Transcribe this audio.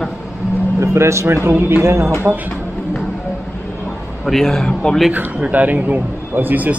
Refreshment room भी है यहाँ पर, और यह है public retiring room. और इसी से।